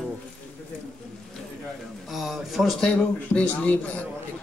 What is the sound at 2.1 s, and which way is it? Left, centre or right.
Speech, centre.